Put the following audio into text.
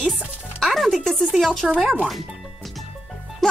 I don't think this is the ultra rare one.